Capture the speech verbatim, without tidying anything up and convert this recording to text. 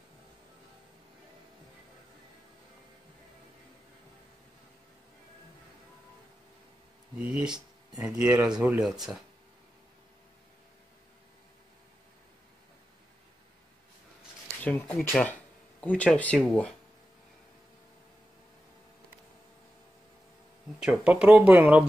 Есть где разгуляться. В общем, куча, куча всего. Ну что, попробуем работать.